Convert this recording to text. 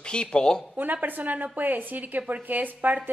people Una persona no puede decir que porque es parte